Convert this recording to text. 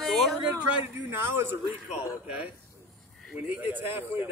So what we're going to try to do now is a recall, okay? When he gets halfway